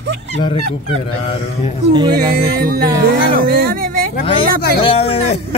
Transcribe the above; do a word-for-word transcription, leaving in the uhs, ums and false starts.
La recuperaron. Sí, la recuperaron. Vea, bebé. La película.